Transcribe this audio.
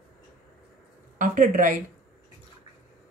After dried,